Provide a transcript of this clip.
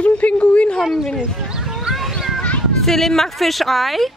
Einen Pinguin haben wir nicht. Selim mag Fischei.